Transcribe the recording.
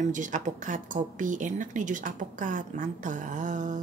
Jus apokat, kopi, enak nih jus apokat, mantap.